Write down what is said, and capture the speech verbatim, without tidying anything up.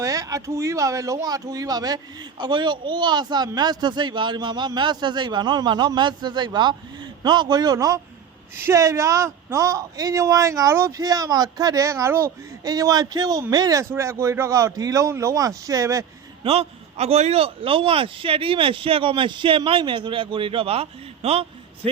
ပဲအထူကြီးပါပဲလုံးဝအထူကြီးပါပဲအကိုကြီးအိုးအာဆ max တစိတ်ပါဒီမှာမှာ max တစိတ်ပါနော်ဒီမှာနော် max တစိတ်ပါနော်အကိုကြီးတို့နော်ရှယ်ဗျာနော်အင်ဂျင်ဝိုင်ငါတို့ဖြစ်ရမှာခက်တယ်ငါတို့အင်ဂျင်ဝိုင်ဖြစ်ဖို့မေ့တယ်ဆိုတဲ့အကိုကြီးတော့ကတော့ဒီလုံးလုံးဝရှယ်ပဲနော်အကိုကြီးတို့လုံးဝရှယ်တီးမယ်ရှယ်ကောမယ်ရှယ်မိုက်မယ်ဆိုတဲ့အကိုတွေအတွက်ပါနော်။